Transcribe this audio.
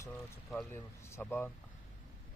Sonra toparlayalım. Sabahın.